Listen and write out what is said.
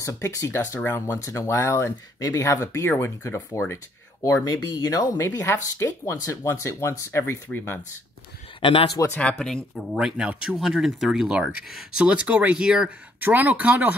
Some pixie dust around once in a while and maybe have a beer when you could afford it. Or maybe, you know, maybe have steak once every 3 months. And that's what's happening right now, 230 large. So let's go right here. Toronto condo.